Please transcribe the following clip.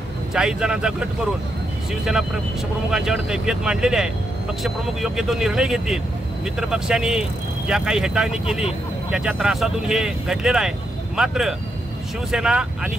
40 जणांचा गट करून शिवसेना पक्षप्रमुखांच्याकडे कैफियत मांडलेली आहे. पक्षप्रमुख योग्य तो निर्णय घेतील. मित्रपक्षांनी ज्या काही हेटाळणी केली त्याच्या त्रासातून हे घडलेलं आहे. मात्र शिवसेना आणि